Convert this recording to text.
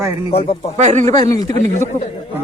बाहेर निघले, बाहेर निघले, तिकडे निघले.